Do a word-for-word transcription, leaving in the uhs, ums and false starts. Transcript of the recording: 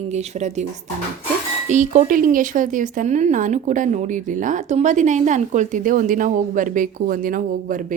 ಲಿಂಗೇಶ್ವರ ದೇವಸ್ಥಾನಕ್ಕೆ. ಈ ಕೋಟಿಲಿಂಗೇಶ್ವರ ದೇವಸ್ಥಾನ ನಾನು ಕೂಡ ನೋಡಿರಲಿಲ್ಲ. ತುಂಬ ದಿನದಿಂದ ಅಂದ್ಕೊಳ್ತಿದ್ದೆ, ಒಂದಿನ ಹೋಗಿ ಬರಬೇಕು, ಒಂದಿನ ಹೋಗಿ ಬರಬೇಕು.